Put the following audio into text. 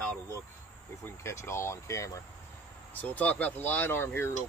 How to look if we can catch it all on camera. So we'll talk about the Lynearm here real